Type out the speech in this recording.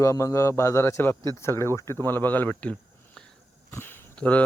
किंवा मग बाजाराच्या बाबतीत सगळ्या गोष्टी तुम्हाला बघायला भेटतील. तर.